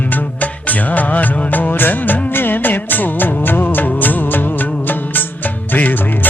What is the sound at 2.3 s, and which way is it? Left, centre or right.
Music, left.